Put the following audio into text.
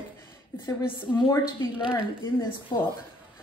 If there was more to be learned in this book,